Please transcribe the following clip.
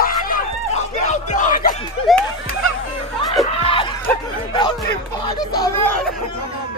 É o meu, droga! Eu te pago essa merda!